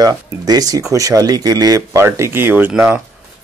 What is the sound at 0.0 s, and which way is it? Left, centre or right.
Speech, right.